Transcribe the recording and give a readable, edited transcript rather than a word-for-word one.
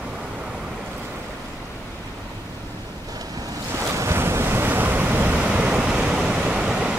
(no speech)